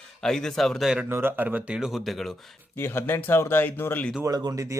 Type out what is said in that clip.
5267 ಹುದ್ದೆಗಳು. ಈ 18,500ರಲ್ಲಿ ಇದು ಒಳಗೊಂಡಿದೆಯಾ?